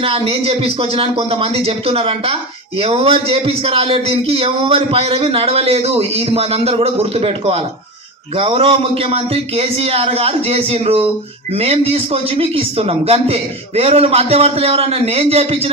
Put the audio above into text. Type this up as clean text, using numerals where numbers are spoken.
నేను చేపించుకొచ్చినా అని కొంతమంది చెప్తున్నారంట. ఎవరు చేపించుకురాలేదు, దీనికి ఎవరి పైరవి నడవలేదు. ఇది మనందరూ కూడా గుర్తుపెట్టుకోవాలి. గౌరవ ముఖ్యమంత్రి కేసీఆర్ గారు చేసిండ్రు, మేము తీసుకొచ్చి మీకు ఇస్తున్నాం గంతే. వేరే మధ్యవర్తులు ఎవరన్నా నేను చేపించిన.